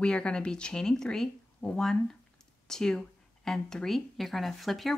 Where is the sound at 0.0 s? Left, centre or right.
Centre.